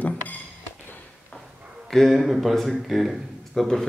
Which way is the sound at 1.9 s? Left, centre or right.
Centre.